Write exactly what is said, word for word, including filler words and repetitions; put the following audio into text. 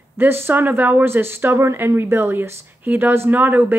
This son of ours is stubborn and rebellious. He does not obey.